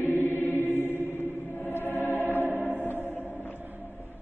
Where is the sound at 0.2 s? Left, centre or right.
Right.